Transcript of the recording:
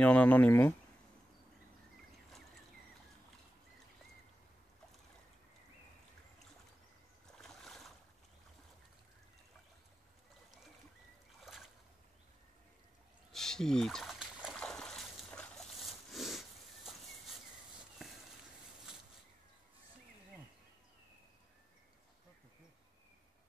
Jan Anonimu. Schiet.